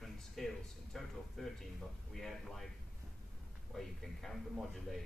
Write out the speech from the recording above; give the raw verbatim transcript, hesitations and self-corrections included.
Scales, in total thirteen, but we had like, well, you can count the modulators.